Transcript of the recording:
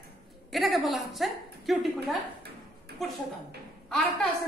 এটাকে বলা হচ্ছে কিউটিকুলার পরিশোধন। আর একটা আছে।